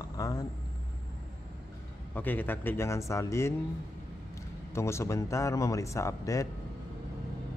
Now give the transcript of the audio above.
Oke, kita klik jangan salin. Tunggu sebentar memeriksa update.